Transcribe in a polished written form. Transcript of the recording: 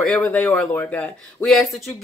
Wherever they are, Lord God. We ask that you